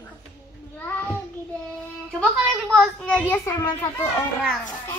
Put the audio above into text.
Lagi deh. Coba kalian bosnya dia cuma satu orang.